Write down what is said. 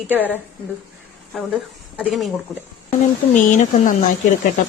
തീറ്റ വേറെ ഉണ്ട്, അതുകൊണ്ട് അധികം മീൻ കൊടുക്കൂല. നമുക്ക് മീനൊക്കെ നന്നാക്കി എടുക്കട്ടെ.